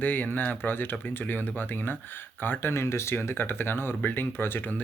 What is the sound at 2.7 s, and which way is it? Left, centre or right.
Speech, left.